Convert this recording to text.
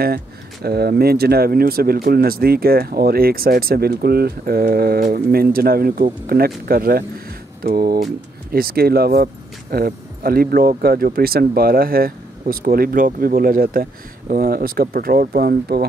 है, मेन जिन्ना एवेन्यू से बिल्कुल नज़दीक है और एक साइड से बिल्कुल मेन जिन्ना एवेन्यू को कनेक्ट कर रहा है। तो इसके अलावा अली ब्लॉक का जो प्रीसेंट 12 है उसको अली ब्लॉक भी बोला जाता है, उसका पेट्रोल पंप।